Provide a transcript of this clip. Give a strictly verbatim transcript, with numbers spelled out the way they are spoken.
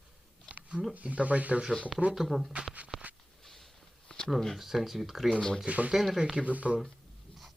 Ну і давайте вже покрутимо. Ну, в сенсі, відкриємо ці контейнери, які випали.